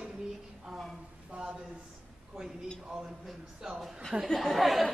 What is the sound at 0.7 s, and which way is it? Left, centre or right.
Speech, centre.